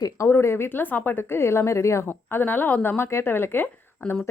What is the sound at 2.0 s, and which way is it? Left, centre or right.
Speech, left.